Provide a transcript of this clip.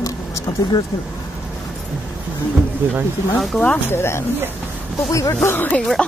I'll take yours. I'll go after them. But we were going. We're